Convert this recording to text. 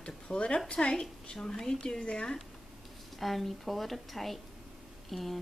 To pull it up tight. Show them how you do that. You pull it up tight and